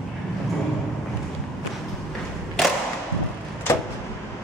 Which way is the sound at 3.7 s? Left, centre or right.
Left.